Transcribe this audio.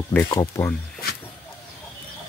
Dekopon.